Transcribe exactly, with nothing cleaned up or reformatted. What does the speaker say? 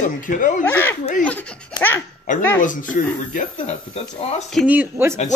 Kiddo. You did great. I really wasn't sure you would get that, but that's awesome. Can you, what's, And